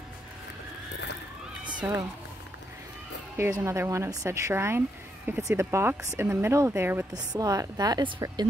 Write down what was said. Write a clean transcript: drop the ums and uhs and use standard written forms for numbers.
So here's another one of said shrine. You can see the box in the middle there with the slot. That is for